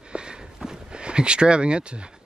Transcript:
Extravagant to